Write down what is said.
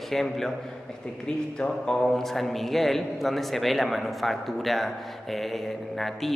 Ejemplo, este Cristo o un San Miguel, donde se ve la manufactura nativa.